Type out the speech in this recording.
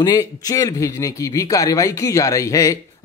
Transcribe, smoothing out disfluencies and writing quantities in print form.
उन्हें जेल भेजने की भी कार्रवाई की जा रही है।